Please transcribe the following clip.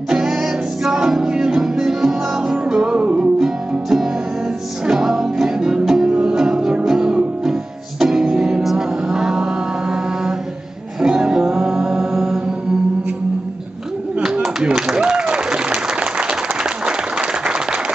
Dead skunk in the middle of the road. Dead skunk in the middle of the road. Stinking of high heaven. Beautiful.